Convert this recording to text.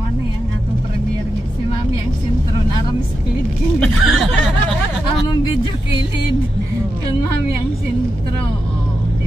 Ano yung atong premiere si Mami ang sentro na aram sa kilid-kilid. Among video kilid. Kan Mami ang sentro. Oh, di